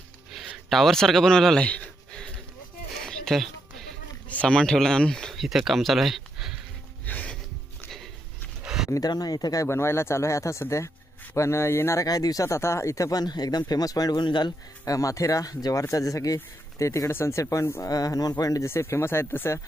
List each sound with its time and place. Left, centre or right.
0.5 s speech: centre
1.6 s a sound: centre
2.9 s music: centre
4.3 s speech: centre
7.0 s music: centre
8.6 s a sound: centre
9.0 s speech: left
9.6 s speech: left
12.0 s speech: left
14.3 s speech: left
14.8 s speech: left
18.7 s speech: left